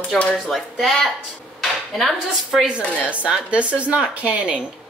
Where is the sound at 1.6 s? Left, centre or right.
Centre.